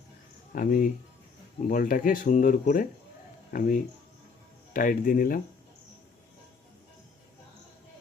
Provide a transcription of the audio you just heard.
আমি বলটাকে সুন্দর করে আমি টাইট দিয়ে নিলাম।